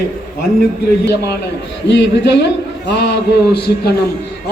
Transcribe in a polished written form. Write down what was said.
അനുഗ്രഹീയമാണ്. ഈ വിജയം ആഘോഷിക്കണം.